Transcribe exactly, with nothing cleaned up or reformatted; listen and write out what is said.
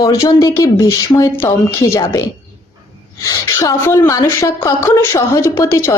অর্জন দেখে বিস্ময়ে থমকে যাবে। সফল মানুষরা কখনো সহজ পথে।